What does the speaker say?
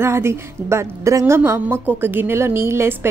అది భద్రంగా మా అమ్మకు ఒక గిన్నెలో నీళ్ళు వేసి.